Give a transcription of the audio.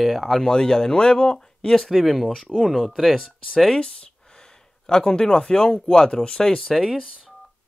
Almohadilla de nuevo y escribimos 1, 3, 6. A continuación 4, 6, 6.